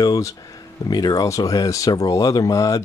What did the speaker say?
The meter also has several other mods.